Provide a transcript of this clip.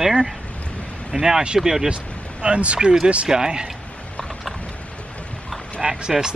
There. And now I should be able to just unscrew this guy to access